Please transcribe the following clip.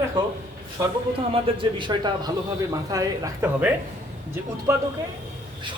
দেখো, সর্বপ্রথম আমাদের যে বিষয়টা ভালোভাবে মাথায় রাখতে হবে যে উৎপাদকে।